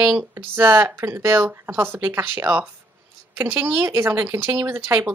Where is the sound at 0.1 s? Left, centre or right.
Right.